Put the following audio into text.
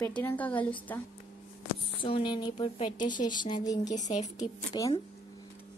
పెట్టినాక కలుస్తా. సో నేను ఇప్పుడు పెట్టేసేసిన దీనికి సేఫ్టీ పిన్.